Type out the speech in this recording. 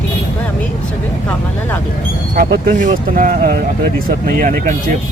घेतोय. आम्ही सगळे कामाला लागलो. आपत्कालीन व्यवस्था आपल्याला दिसत नाही. अनेकांचे.